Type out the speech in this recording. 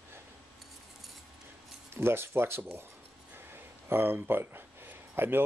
Less flexible. But I milled